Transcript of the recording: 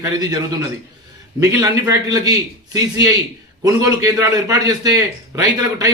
ఖరీదు జరుగుతున్నది. మిగిలిన అన్ని ఫ్యాక్టరీలకి CCI కొనుగోలు కేంద్రాలు ఏర్పాటు చేస్తే రైతులకు టైం.